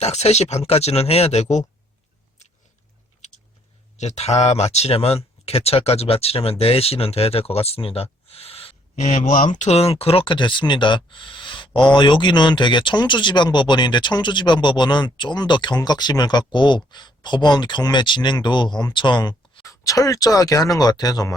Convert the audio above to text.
딱 3시 반까지는 해야 되고, 이제 다 마치려면, 개찰까지 마치려면 4시는 돼야 될 것 같습니다. 예, 뭐 아무튼 그렇게 됐습니다. 여기는 되게 청주지방법원인데 청주지방법원은 좀 더 경각심을 갖고 법원 경매 진행도 엄청 철저하게 하는 것 같아요, 정말.